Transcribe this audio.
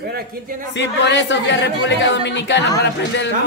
Sí, por eso fui a República Dominicana para aprender el